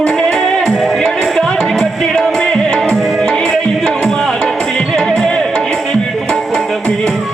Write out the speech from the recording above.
உள்ளே எழுந்தாச்சு கட்டிடமே, 2 மாதத்திலே தீர்ந்துவிடும் ஒப்பந்தமே.